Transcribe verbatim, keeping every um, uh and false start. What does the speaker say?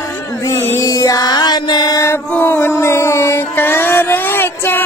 दिया न पुण्य कर।